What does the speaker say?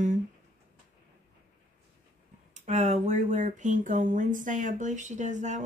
We Wear Pink on Wednesday, I believe she does that